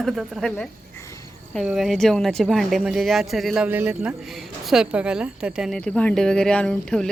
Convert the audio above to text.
अर्धाच राहिलाय. हे बघा, हे जेवणाचे भांडे, म्हणजे जे आचारी लावलेले आहेत ना स्वयंपाकाला, तर त्याने ते भांडे वगैरे आणून ठेवले.